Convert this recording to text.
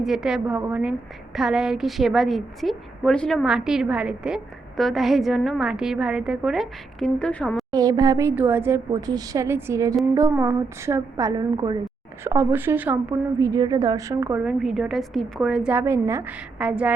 যেটা ভগবানের থালায় আর কি সেবা দিচ্ছি। বলেছিল মাটির ভাঁড়েতে, তো তাই জন্য মাটির ভাঁড়েতে করে কিন্তু এভাবেই 2025 সালে চিড়ণ্ড মহোৎসব পালন করে। অবশ্যই সম্পূর্ণ ভিডিওটা দর্শন করবেন, ভিডিওটা স্কিপ করে যাবেন না। আর যারা